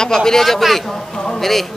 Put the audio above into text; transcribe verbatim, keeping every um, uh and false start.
Apa? Pilih aja, pilih. Pilih.